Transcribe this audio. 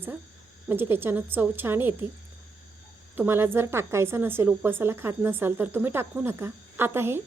म्हणजे त्याच्यानं चव छान येते. तुम्हाला जर टाकायचा नसेल, उपवासाला खात नसाल तर तुम्ही टाकू नका. आता हे.